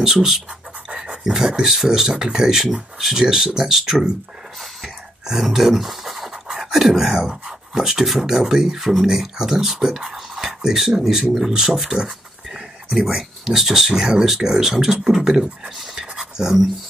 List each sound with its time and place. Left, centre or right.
0.0 s speech: centre
0.8 s pant: right
1.2 s speech: centre
5.4 s speech: centre
15.6 s a sound: centre